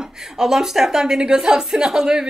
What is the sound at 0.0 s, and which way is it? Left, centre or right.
A woman's voice, centre.